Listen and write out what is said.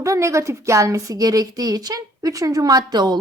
Burada negatif gelmesi gerektiği için üçüncü madde oldu.